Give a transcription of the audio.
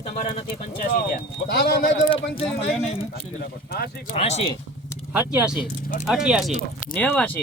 તમારા નથી 85 થયા. તારા નહીં તો 85. 86, 87, 88, 89.